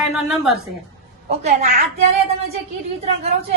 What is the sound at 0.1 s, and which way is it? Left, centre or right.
Speech, centre.